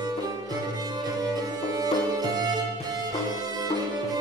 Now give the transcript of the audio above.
(no speech)